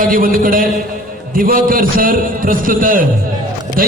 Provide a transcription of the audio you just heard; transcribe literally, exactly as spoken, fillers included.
ಒಂದು ಕಡೆ ದಿವಾಕರ್ ಸರ್ ಪ್ರಸ್ತುತ.